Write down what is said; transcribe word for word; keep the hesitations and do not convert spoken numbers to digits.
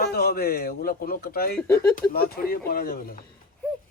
হবে, ওগুলো কোনো কথাই না ছড়িয়ে পড়া যাবে না।